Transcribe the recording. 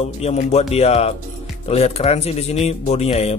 Yang membuat dia terlihat keren sih di sini bodinya ya.